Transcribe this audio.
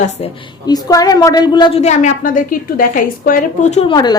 আছে। স্কোয়ারের মডেলগুলো যদি আমি আপনাদেরকে একটু দেখাই, স্কোয়ারের প্রচুর মডেল।